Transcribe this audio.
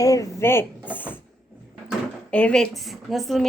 Evet. Evet. Nasıl?